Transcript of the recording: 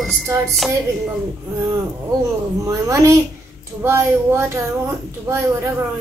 Start saving all of my money to buy what I want, to buy whatever.